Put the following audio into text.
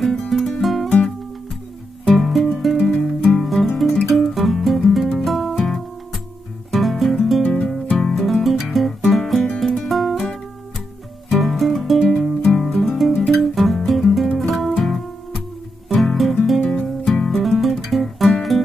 (no speech)